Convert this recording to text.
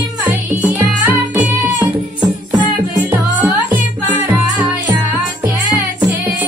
मैया मेरी सब लोग पराया कहते।